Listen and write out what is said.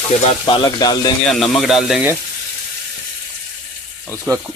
उसके बाद पालक डाल देंगे और नमक डाल देंगे। उसके बाद।